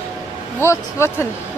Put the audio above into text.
Вот, вот они.